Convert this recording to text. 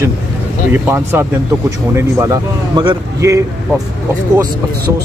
तो ये 5-7 दिन तो कुछ होने नहीं वाला, मगर ये ऑफ कोर्स अफसोस।